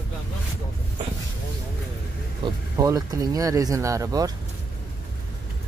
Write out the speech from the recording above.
Xo'p, polik qilingan, rezinlari bor.